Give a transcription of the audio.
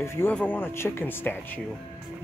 If you ever want a chicken statue,